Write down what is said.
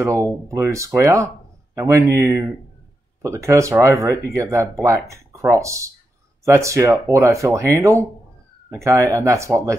Little blue square, and when you put the cursor over it, you get that black cross. That's your autofill handle, okay, and that's what lets